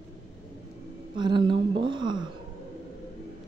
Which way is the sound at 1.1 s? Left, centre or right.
Centre.